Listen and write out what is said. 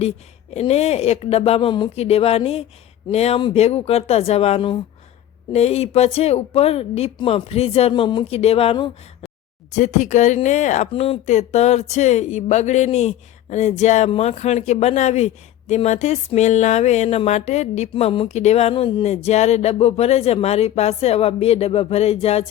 એને એક ડબ્બામાં મૂકી દેવાની ને આમ ભેગું કરતા જવાનું ને એ પછી ઉપર ડીપમાં ફ્રીઝરમાં મૂકી દેવાનું, જેથી કરીને આપણું તે તર છે એ બગડે નહીં અને જ્યાં મખણ કે બનાવી તેમાંથી સ્મેલ ના આવે એના માટે ડીપમાં મૂકી દેવાનું. ને જ્યારે ડબ્બો ભરાઈ જાય, મારી પાસે આવા બે ડબ્બા ભરાઈ જાય.